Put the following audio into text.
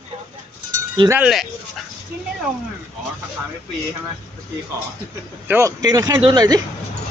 อยู่นั่นแหละ กินไม่ลงอ่ะ อ๋อทำตามไม่ฟรีใช่ไหมฟรีขอ เดี๋ยวกินให้ดูหน่อยดิ